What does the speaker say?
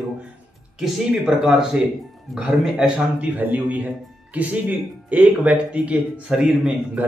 हो, किसी भी प्रकार से घर में अशांति फैली हुई है, किसी भी एक व्यक्ति के शरीर में, घर।